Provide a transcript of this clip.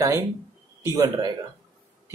Time t1 रहेगा।